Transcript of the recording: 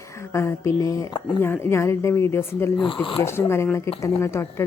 പിന്നെ ഞാനിടുന്ന വീഡിയോസിന്റെ എല്ലാം നോട്ടിഫിക്കേഷനും കാര്യങ്ങളൊക്കെ ഇട്ടാൽ നിങ്ങൾ തൊട്ടടുത്ത്.